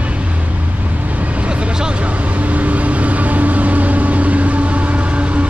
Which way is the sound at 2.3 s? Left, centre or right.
Right.